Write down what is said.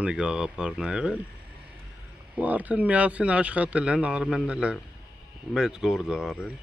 Գաղափարն ա եղել ու արդեն միասին աշխատել են, Արմենն էլ է մեծ գործ է արել։